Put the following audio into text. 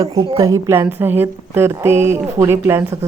खूप काही प्लॅन्स आहेत, तर ते पुढे प्लॅन.